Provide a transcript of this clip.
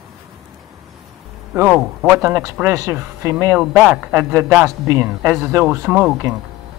Oh, what an expressive female back at the dustbin, as though smoking.